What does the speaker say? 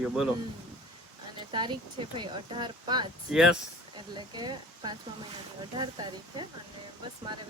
બોલો. અને તારીખ છે ભાઈ 18/5. યસ. એટલે કે પાંચમા મહિનાની 18 તારીખે. અને બસ મારે.